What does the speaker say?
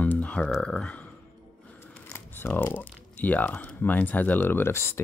Her. So yeah, mine has a little bit of stain.